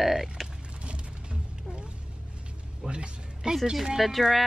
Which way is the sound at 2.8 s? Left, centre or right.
Right.